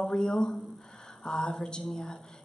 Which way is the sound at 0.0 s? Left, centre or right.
Centre.